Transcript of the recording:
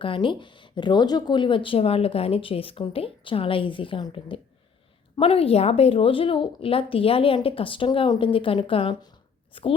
కానీ రోజు కూలి వచ్చే వాళ్ళు కానీ చేసుకుంటే చాలా ఈజీగా ఉంటుంది. మనం 50 రోజులు ఇలా తీయాలి అంటే కష్టంగా ఉంటుంది కనుక స్కూల్.